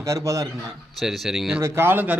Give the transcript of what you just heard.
கருப்பாக தான் இருக்குங்கண்ணா. சரி சரிங்க. என்னுடைய காலும்.